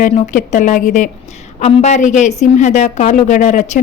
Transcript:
ಕೆತ್ತಲಾಗಿದೆ. ಅಂಬಾರಿಗೆ ಸಿಂಹದ ಕಾಲುಗಳ ರಚನೆ.